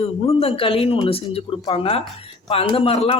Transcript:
உளுந்தங்களின்னு ஒன்று செஞ்சு கொடுப்பாங்க. இப்போ அந்த மாதிரிலாம்.